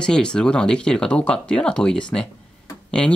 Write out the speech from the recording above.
整理することができているかどうかっていうような問いですね。